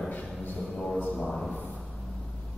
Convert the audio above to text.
Directions of Laura's life.